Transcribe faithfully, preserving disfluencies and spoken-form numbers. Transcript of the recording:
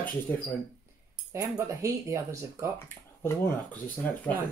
Is different. They haven't got the heat the others have got. Well, they won't have, because it's the next bracket. No.